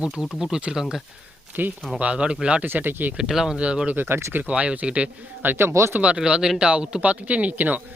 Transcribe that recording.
போட்டு விட்டு போட்டு வச்சுருக்காங்க. டேய், நமக்கு அது பாட்டுக்கு விளையாட்டு சேட்டைக்கு கிட்டலாம் வந்து அது பாட்டுக்கு கடிச்சிக்கிறதுக்கு வாயை வச்சுக்கிட்டு அதுக்கு தான் போஸ்ட் மார்க்கெட் வந்து நின்றுட்டு உத்து பார்த்துக்கிட்டே நிற்கணும்.